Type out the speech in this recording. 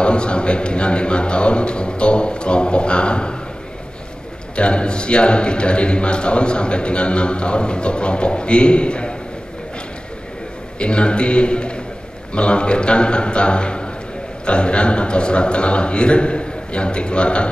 Tahun sampai dengan 5 tahun untuk kelompok A dan usia lebih dari 5 tahun sampai dengan 6 tahun untuk kelompok B. Ini nanti melampirkan akta kelahiran atau surat tanda lahir yang dikeluarkan.